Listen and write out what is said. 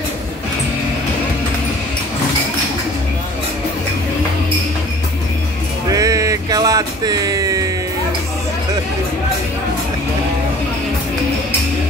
Di Calantis.